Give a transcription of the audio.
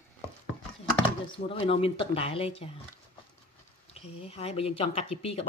ចាជួយស្ងួតទៅវានៅមានទឹកដែរទេចា។ OK ហើយបើយើងចង់កាត់ជាពីរក៏